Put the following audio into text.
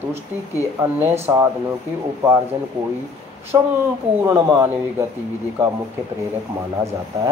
तुष्टि के अन्य साधनों के उपार्जन को ही संपूर्ण मानवीय गतिविधि का मुख्य प्रेरक माना जाता है।